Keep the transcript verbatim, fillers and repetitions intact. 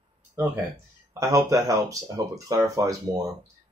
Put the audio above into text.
Okay, I hope that helps. I hope it clarifies more.